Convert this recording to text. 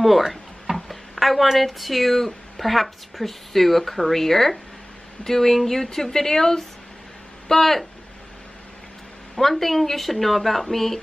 More. I wanted to perhaps pursue a career doing YouTube videos, but one thing you should know about me